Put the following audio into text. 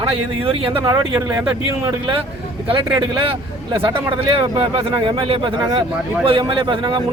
ஆனால் இது வரைக்கும் எந்த நடவடிக்கை எடுக்கல, எந்த டீமும் எடுக்கல, கலெக்டர் எடுக்கல, இல்லை சட்டமன்றத்திலேயே பேசுனாங்க, எம்எல்ஏ பேசுனாங்க, இப்போது எம்எல்ஏ பேசுனாங்க.